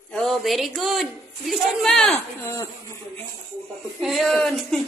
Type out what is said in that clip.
Oh, very good. Bilisan mo. Oh. Ayun.